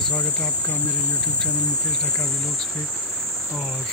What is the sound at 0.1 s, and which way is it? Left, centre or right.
Cricket, left.